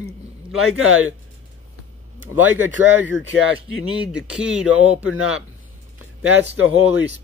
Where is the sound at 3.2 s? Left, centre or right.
Left.